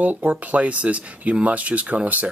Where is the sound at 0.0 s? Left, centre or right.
Right.